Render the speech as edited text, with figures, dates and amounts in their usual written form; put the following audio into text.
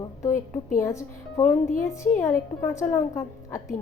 তো একটু পেঁয়াজ ফোড়ন দিয়েছি আর একটু কাঁচা লঙ্কা আর 3।